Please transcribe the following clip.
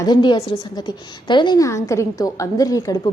అదండి అసలు సంగతి. తనదైన యాంకరింగ్తో అందరినీ కడుపు.